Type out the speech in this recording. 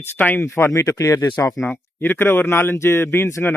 It's time for me to clear this off. Now இருக்கிற ஒரு நாலஞ்சு பீன்ஸுங்க.